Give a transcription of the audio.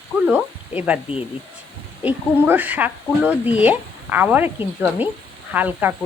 গুলো এবার দিয়ে দিচ্ছি। এই কুমড়োর শাকগুলো দিয়ে আবার কিন্তু আমি হালকা করে।